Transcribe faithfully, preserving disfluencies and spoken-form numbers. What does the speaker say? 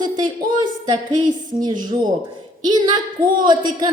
Ось такий сніжок. І на котика.